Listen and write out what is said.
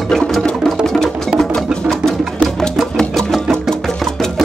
(no speech)